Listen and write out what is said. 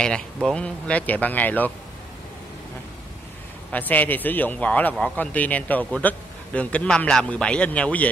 Này, 4 led chạy ban ngày luôn. Và xe thì sử dụng vỏ là vỏ Continental của Đức, đường kính mâm là 17 inch nha quý vị.